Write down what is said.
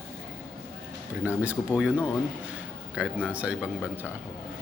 Prinamis ko po yun noon kahit nasa ibang bansa ako.